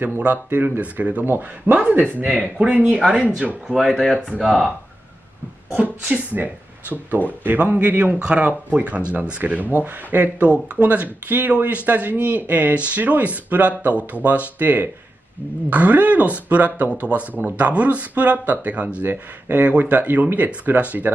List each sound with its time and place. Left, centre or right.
0.2 s speech: right
2.4 s speech: centre
2.7 s a man's voice: right
3.1 s a man's voice: centre
4.0 s speech: centre
4.4 s speech: centre
5.7 s a man's voice: right
19.4 s speech: right
19.7 s speech: right